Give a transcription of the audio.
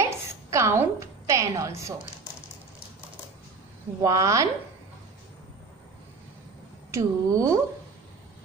Let's count pen also. 1, 2,